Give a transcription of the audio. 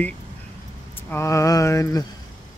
On.